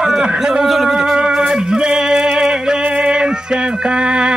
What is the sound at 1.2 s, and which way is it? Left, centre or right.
Music, right.